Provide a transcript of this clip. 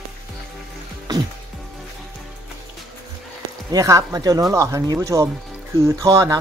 นี่ครับมันจะล้นออกทางนี้ผู้ชมคือท่อน้